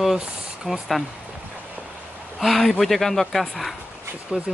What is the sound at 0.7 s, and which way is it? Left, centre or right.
Speech, centre.